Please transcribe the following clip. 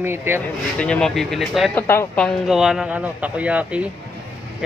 Meter. Dito nyo mabibili ito. Ito panggawa ng ano, takoyaki.